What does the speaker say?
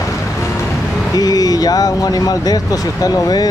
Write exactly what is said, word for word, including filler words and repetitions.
Y ya un animal de estos, si usted lo ve,